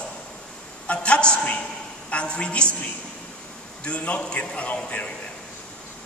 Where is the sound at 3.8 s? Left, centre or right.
Left.